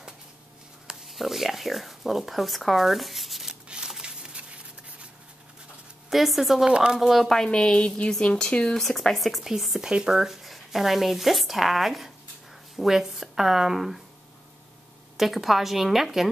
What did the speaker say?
What do we got here? A little postcard. This is a little envelope I made using 2 6x6 pieces of paper, and I made this tag with decoupaging napkin.